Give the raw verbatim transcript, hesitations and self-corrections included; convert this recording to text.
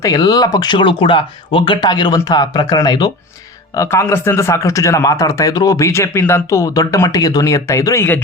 ಎಲ್ಲ ಪಕ್ಷಗಳು ಕೂಡ ಒಗ್ಗಟ್ಟಾಗಿರುವಂತಹ ಪ್ರಕರಣ ಇದು. ಆ, ಕಾಂಗ್ರೆಸ್ನಿಂದ ಸಾಕಷ್ಟು ಜನ ಮಾತಾಡ್ತಾ ಇದ್ರು, ಬಿಜೆಪಿಯಿಂದ ಅಂತೂ ದೊಡ್ಡ ಮಟ್ಟಿಗೆ ಧ್ವನಿ ಎತ್ತಾ ಇದ್ರು. ಈಗ.